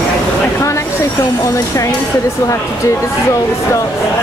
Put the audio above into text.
I can't actually film on the train, so this will have to do. This is all the stops.